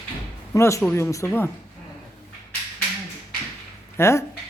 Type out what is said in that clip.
Bu nasıl oluyor Mustafa? He?